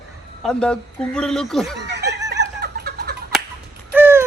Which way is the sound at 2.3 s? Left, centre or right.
Right.